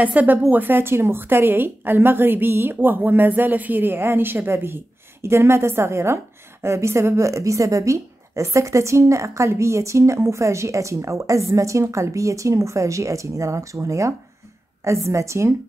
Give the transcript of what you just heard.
سبب وفاة المخترع المغربي وهو ما زال في ريعان شبابه. إذا مات صغيرا بسبب سكتة قلبية مفاجئة أو أزمة قلبية مفاجئة. إذا غنكتبو هنايا أزمة.